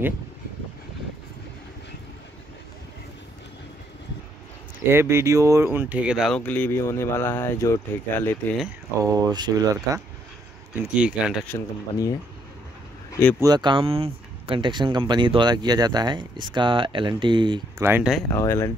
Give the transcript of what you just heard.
ये वीडियो उन ठेकेदारों के लिए भी होने वाला है जो ठेका लेते हैं और सिविल वर्क का, जिनकी कंस्ट्रक्शन कंपनी है। ये पूरा काम कंस्ट्रक्शन कंपनी द्वारा किया जाता है। इसका L&T client है और L&T।